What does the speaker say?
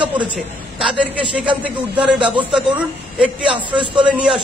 পড়েছে, তাদেরকে সেখান থেকে উদ্ধারের ব্যবস্থা করুন, একটি আশ্রয়স্থলে নিয়ে আসুন।